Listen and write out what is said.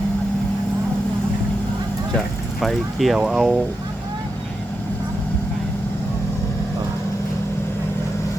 จะไปเกี่ยวเอา